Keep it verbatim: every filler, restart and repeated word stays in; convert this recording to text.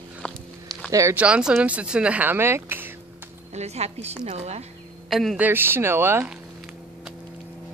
There, John sometimes sits in the hammock. And there's Happy Shanoa. And there's Shanoa.